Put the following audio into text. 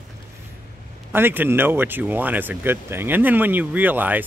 I think to know what you want is a good thing. And then when you realize